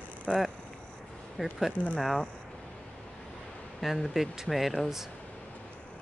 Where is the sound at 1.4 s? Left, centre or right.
Centre.